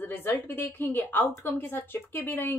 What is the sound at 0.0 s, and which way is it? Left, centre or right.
A woman's voice, left.